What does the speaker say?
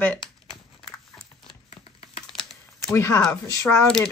It. We have Shrouded